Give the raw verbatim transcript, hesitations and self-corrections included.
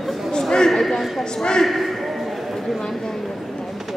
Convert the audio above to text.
Are you done? Would you mind going with me?